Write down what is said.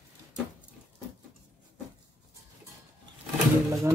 ये लगा।